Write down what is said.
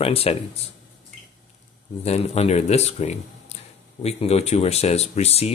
Friend settings. Then under this screen, we can go to where it says Receive.